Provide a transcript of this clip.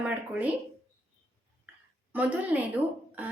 ಮಾಡ್ಕೊಳ್ಳಿ. ಮೊದಲನೇದು.